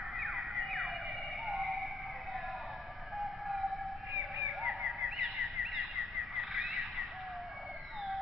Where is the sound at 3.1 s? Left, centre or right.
Centre.